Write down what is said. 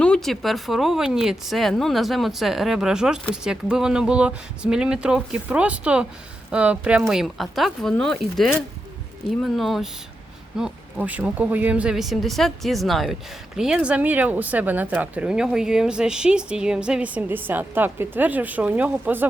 Гнуті, перфоровані, це, ну, назвемо це ребра жорсткості, якби воно було з міліметровки просто прямим, а так воно йде іменно ось. Ну, в общем, у кого UMZ 80, ті знають. Клієнт заміряв у себе на тракторі. У нього UMZ 6 і UMZ 80. Так, підтвердив, що у нього поза.